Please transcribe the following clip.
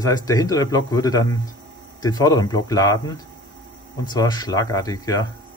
Das heißt, der hintere Block würde dann den vorderen Block laden und zwar schlagartig, ja.